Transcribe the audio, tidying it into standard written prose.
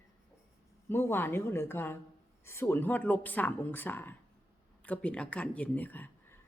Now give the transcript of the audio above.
เมื่อวานนี้เขาเลยค่ะ 0 ฮอด -3 องศา ก็เป็นอากาศเย็นเนี่ยค่ะ